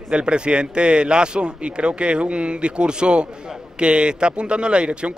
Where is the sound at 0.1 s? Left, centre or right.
Right.